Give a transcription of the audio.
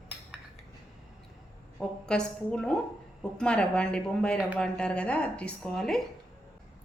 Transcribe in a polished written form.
ఒక్క స్పూను ఉప్మా రవ్వ అండి, బొంబాయి రవ్వ అంటారు కదా, అది తీసుకోవాలి.